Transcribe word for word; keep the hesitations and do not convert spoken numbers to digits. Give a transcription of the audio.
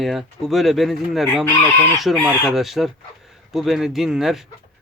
Ya. Bu böyle beni dinler. Ben bununla konuşurum arkadaşlar. Bu beni dinler.